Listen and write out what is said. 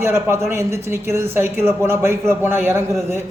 பார்த்தோன்னே எந்திரிச்சு நிற்கிறது, சைக்கிளில் போனால் பைக்கில் போனால் இறங்குறது.